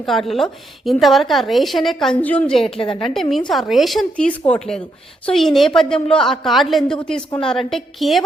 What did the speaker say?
కార్డులలో ఇంతవరకు ఆ రేషనే కన్జ్యూమ్ చేయట్లేదంట. అంటే మీన్స్ ఆ రేషన్ తీసుకోవట్లేదు. సో ఈ నేపథ్యంలో ఆ కార్డులు ఎందుకు తీసుకున్నారంటే కేవలం